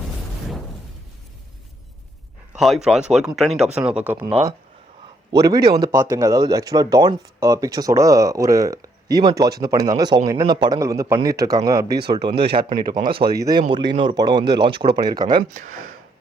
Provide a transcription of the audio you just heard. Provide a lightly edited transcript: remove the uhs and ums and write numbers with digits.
Hi friends, welcome trending tops. என்ன பார்க்க அப்படின்னா ஒரு வீடியோ வந்து பார்த்துங்க. அதாவது ஆக்சுவலாக டான் பிக்சர்ஸோட ஒரு ஈவெண்ட் லான்ச் வந்து பண்ணியிருந்தாங்க. ஸோ அவங்க என்னென்ன படங்கள் வந்து பண்ணிட்டு இருக்காங்க அப்படின்னு சொல்லிட்டு வந்து ஷேர் பண்ணிட்டு இருப்பாங்க. ஸோ அது இதய முரளின்னு ஒரு படம் வந்து லான்ச் கூட பண்ணியிருக்காங்க.